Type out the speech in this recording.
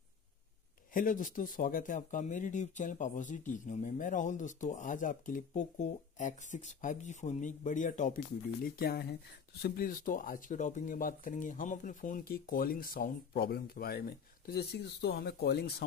Hello दोस्तों, स्वागत है आपका मेरे यूट्यूब चैनल पापाजी टेक्नो में। मैं राहुल दोस्तों आज आपके लिए Poco X6 5G phone में एक बढ़िया टॉपिक वीडियो लेके आए हैं। तो सिंपली दोस्तों आज के टॉपिक में बात करेंगे हम अपने फ़ोन की calling sound problem के बारे में। तो जैसे कि दोस्तों हमें कॉलिंग साउंड